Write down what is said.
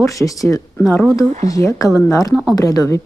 Творчості народу є календарно-обрядові.